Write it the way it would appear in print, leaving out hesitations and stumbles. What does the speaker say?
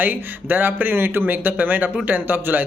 Thereafter you need to make the payment up to 10th of July.